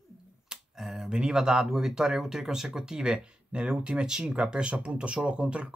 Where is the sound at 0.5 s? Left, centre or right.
Centre.